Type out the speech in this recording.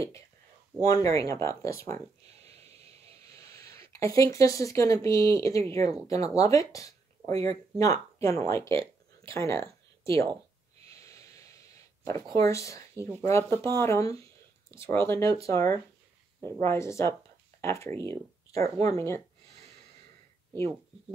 Wondering about this one. I think this is going to be either you're going to love it or you're not going to like it kind of deal. But of course, you rub the bottom. That's where all the notes are. It rises up after you start warming it. You